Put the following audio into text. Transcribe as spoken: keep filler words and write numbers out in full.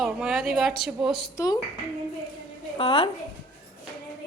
মায়াদি বাটছে পোস্ত আর।